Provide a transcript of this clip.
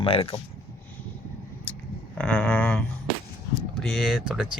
இருக்கும். அப்படியே தொடர்ச்சி.